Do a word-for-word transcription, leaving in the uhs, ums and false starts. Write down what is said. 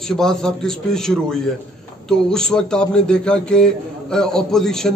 शहबाज साहब की स्पीच शुरू हुई है तो उस वक्त आपने देखा कि अपोजिशन।